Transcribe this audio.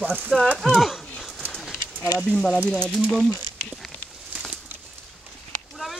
Passat. À la bim, à la bim, à la bim bom. Vous l'avez.